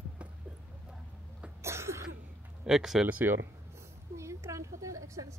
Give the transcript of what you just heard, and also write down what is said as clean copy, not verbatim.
Excelsior. Niin, Grand Hotel Excelsior.